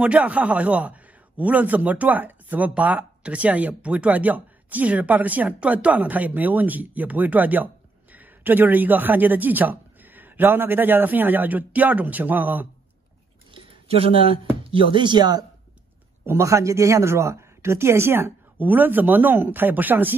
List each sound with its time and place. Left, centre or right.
0.0 s a man's voice: centre
13.5 s a sound: right
14.6 s a man's voice: centre